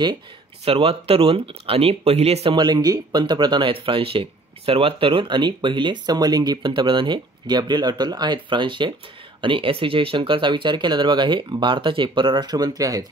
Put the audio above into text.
हे सर्वात तरुण आणि पहिले समलिंगी पंतप्रधान आहेत फ्रान्सचे. सर्वात तरुण आणि पहिले समलिंगी पंतप्रधान हे गॅब्रियल अटल आहेत फ्रान्सचे. आणि एस जयशंकरचा विचार केला तर बघा, हे भारताचे परराष्ट्रमंत्री आहेत.